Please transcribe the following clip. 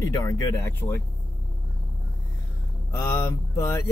Pretty darn good, actually. But